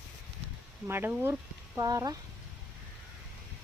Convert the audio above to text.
Madavoor Para.